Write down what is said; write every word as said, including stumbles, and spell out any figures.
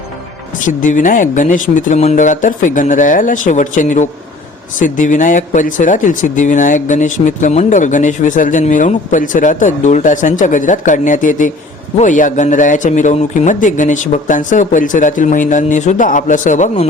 सिद्धिविनायक गणेश मित्र मंडळातर्फे गणरायाला शेवटचे निरोप. सिद्धिविनायक परिसरातील सिद्धिविनायक गणेश मित्र मंडळ गणेश विसर्जन मिरवणूक परिसरातच ढोल ताशांच्या गजरात काढण्यात येते व या गणरायाच्या मिरवणुकीमध्ये गणेश भक्तांसह परिसरातील महिलांनी सुद्धा आपला सहभाग नोंदवला.